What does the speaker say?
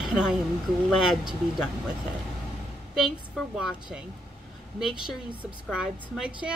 And I am glad to be done with it. Thanks for watching. Make sure you subscribe to my channel.